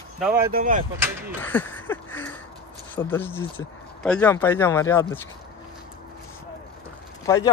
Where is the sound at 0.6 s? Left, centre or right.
Right.